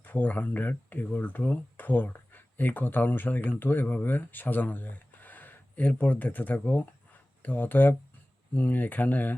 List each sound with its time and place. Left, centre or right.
0.0 s speech: left